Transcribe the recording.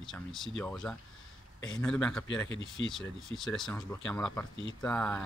Diciamo insidiosa, e noi dobbiamo capire che è difficile se non sblocchiamo la partita.